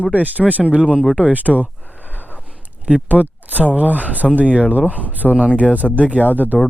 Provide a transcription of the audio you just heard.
ಬಂದ್ಬಿಟ್ಟು estimation bill ಬಂದ್ಬಿಟ್ಟು ಎಷ್ಟು, 20,000 ಸಮಥಿಂಗ್ ಹೇಳಿದ್ರು. ಸೊ ನನಗೆ ಸದ್ಯಕ್ಕೆ ಯಾವುದೇ ದೊಡ್ಡ.